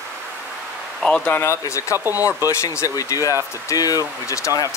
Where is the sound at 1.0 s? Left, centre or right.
Centre.